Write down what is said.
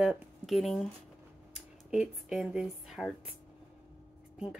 Up getting it in this heart, pink.